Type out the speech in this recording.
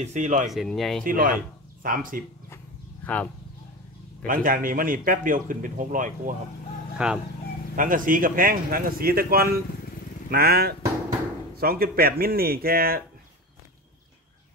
400 เส้นใหญ่ 430 ครับ หลังจากนี้มานี่แป๊บเดียวขึ้นเป็น600กว่าครับ ครับ สังกะสีกับแพงสังกะสีแต่ก่อนหนา 2.8 มิลนี่แค่